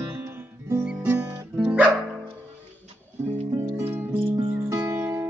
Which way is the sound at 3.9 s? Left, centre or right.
Right.